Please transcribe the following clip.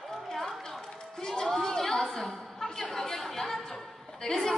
90점, 90점 나왔어요. 합격 여기 끝났죠? 네,